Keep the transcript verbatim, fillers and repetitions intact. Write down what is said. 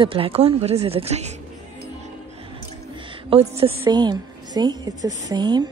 The black one, what does it look like? Oh, it's the same. See, it's the same.